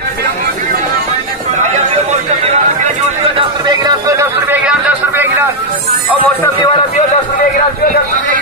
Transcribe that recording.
10 रुपए गिलास, 10 रुपए गिलास, 10 रुपए गिलास। और मौसमी वाला पियो, 10 रुपए गिलास पियो, 10 रुपए।